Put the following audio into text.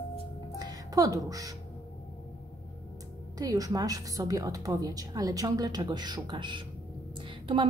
Podróż. Ty już masz w sobie odpowiedź, ale ciągle czegoś szukasz. Tu mamy